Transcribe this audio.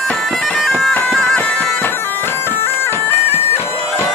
(no speech)